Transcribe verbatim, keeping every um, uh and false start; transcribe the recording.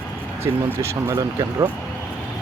চীনমৈত্রী সম্মেলন কেন্দ্র।